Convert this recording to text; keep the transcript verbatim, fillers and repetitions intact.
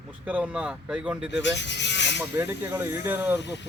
ಮುಷ್ಕರವನ್ನು ಕೈಗೊಂಡಿದ್ದೇವೆ. ನಮ್ಮ ಬೇಡಿಕೆಗಳು ಈಡೇರುವವರೆಗೂ.